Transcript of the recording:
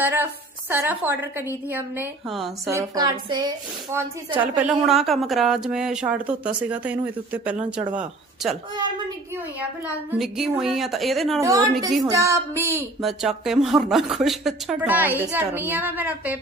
Surf order करी थी हमने। हाँ, सरफ। फ्लिपकार्ट से। कौन सी? ਚੱਲ ਪਹਿਲਾਂ ਹੁਣ ਆਹ ਕੰਮ ਕਰਾ, ਜਿਵੇਂ ਸ਼ਰਟ ਧੋਤਾ ਸੀਗਾ ਤਾਂ ਇਹਨੂੰ ਇਹਦੇ ਉੱਤੇ ਪਹਿਲਾਂ ਚੜਵਾ, ਚੱਲ। ਓ ਯਾਰ, ਮੈਂ ਨਿੱਘੀ ਹੋਈ ਆ ਫਿਲਹਾਲ। ਨਿੱਘੀ ਹੋਈ ਆ ਤਾਂ ਇਹਦੇ ਨਾਲ ਹੋਰ ਨਿੱਘੀ ਹੋਈ। Disturb me. ਮੈਂ ਚੱਕ ਕੇ ਮਾਰਨਾ ਕੁਛ। ਅੱਛਾ। ਪੜ੍ਹਾਈ ਕਰਨੀ ਆ ਮੈਂ, ਮੇਰਾ।